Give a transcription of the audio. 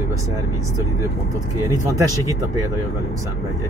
Szerviztől időpontot kérni. Itt van, tessék, itt a példa, jön velünk szembe egy.